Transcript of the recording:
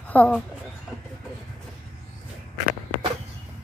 হ।